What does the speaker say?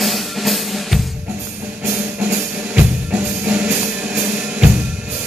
(no speech)